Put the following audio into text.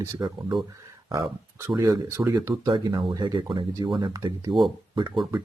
ಸಿಕ್ಕಾಕೊಂಡು ಸುಳಿಗೆ ತುತ್ತಾಗಿ ನಾವು ಹೇಗೆ ಕೊನೆಗೆ ಜೀವನ ತೆಗಿತೀವೋ, ಬಿಟ್ಕೊಟ್ಟು.